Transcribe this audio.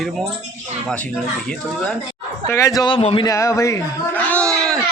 માસી જોડે બેસીએ થોડી વાર. તો ગાઈસ, જો મમ્મીને આવ્યા ભાઈ.